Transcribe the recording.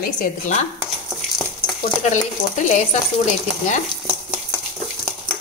சேர்த்துக்கலாம். பொட்டுக்கடலையும் போட்டு லேசாக சூடு ஏற்றிடுங்க.